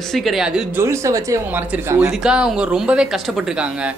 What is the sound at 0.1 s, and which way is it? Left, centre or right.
Speech, centre.